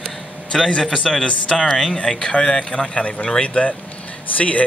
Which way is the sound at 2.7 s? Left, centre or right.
Left.